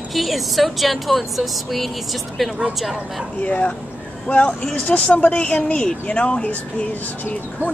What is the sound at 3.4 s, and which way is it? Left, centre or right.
Speech, left.